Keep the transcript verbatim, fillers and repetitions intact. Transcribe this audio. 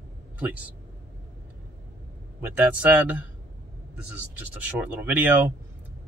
Please. With that said, this is just a short little video.